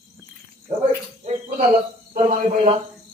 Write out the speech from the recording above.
ए बाई, एक कुठं चालला? चल मागे पहिला.